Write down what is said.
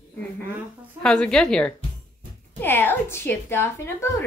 Mm-hmm. How's it get here? Yeah, it's shipped off in a boat.